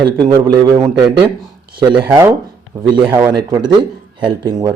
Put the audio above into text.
Helping వర్బులు ఏమేమి ఉంటాయంటే shall have, will have అనేటువంటిది హెల్పింగ్ వర్బ్.